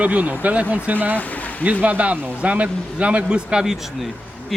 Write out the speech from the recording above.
Robiono. Telefon syna nie zbadano, zamek błyskawiczny.